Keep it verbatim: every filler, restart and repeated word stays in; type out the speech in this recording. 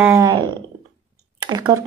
الكركم.